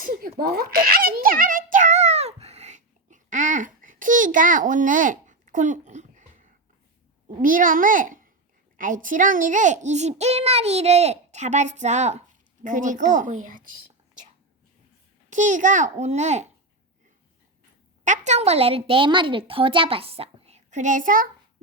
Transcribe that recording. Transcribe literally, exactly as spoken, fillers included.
먹었겠지. 알았죠, 알았죠. 아, 키가 오늘 곤, mealworm을, 아니, 지렁이를 이십일 마리를 잡았어. 그리고 먹었다고 해야지. 키가 오늘 딱정벌레를 네 마리를 더 잡았어. 그래서.